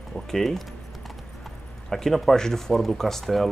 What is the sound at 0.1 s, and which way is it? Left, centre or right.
Speech, centre.